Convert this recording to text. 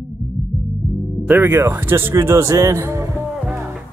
There we go. Just screwed those in.